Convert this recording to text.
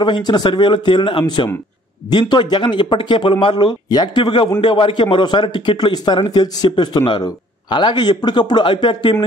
నిర్వహించిన సర్వేలో తేలిన అంశం. దీంతో జగన్ ఇప్పటికే పలుమార్లు యాక్టివ్గా ఉండేవారికే మరోసారి టిక్కెట్లు ఇస్తారని తేల్చి చెప్పేస్తున్నారు. అలాగే ఎప్పటికప్పుడు ఐప్యాక్ టీం.